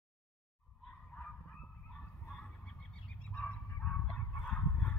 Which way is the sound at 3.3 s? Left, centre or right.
Centre.